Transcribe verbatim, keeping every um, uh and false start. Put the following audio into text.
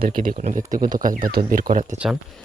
দিয়ে কোনো ব্যক্তিগত কাজ বা তদবির করাতে চান।